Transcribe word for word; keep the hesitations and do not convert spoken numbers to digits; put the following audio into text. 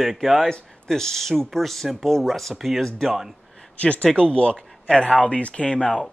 It, guys. This super simple recipe is done. Just take a look at how these came out.